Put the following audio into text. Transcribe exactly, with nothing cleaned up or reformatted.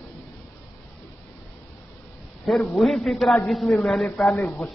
फिर वही फिक्रा जिसमें मैंने पहले।